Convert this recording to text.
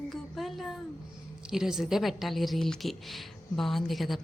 గోపాల. ఈరోజు ఇదే పెట్టాలి రీల్కి, బాగుంది కదా.